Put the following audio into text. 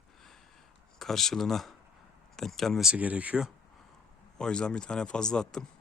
Karşılığına denk gelmesi gerekiyor. O yüzden bir tane fazla attım.